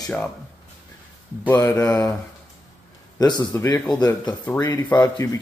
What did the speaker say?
Shop. But this is the vehicle that the 385 cubic.